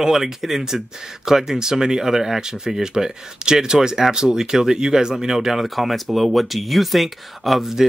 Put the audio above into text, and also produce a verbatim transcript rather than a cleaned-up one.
Want to get into collecting so many other action figures, but Jada Toys absolutely killed it. You guys let me know down in the comments below, what do you think of this?